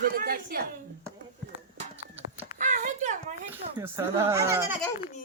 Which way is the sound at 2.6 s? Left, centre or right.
Right.